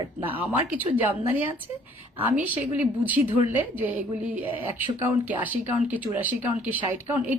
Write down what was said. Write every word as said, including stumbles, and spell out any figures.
না। আমার কিছু জামদানি আছে, আমি সেগুলি বুঝি ধরলে যে এগুলি একশো কাউন্ট কি আশি কাউন্ট কি চুরাশি কাউন্ট কি ষাট কাউন্ট।